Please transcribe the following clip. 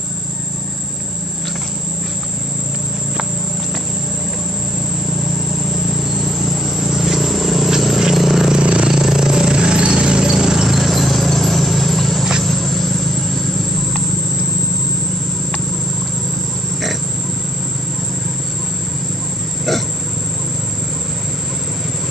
(no speech)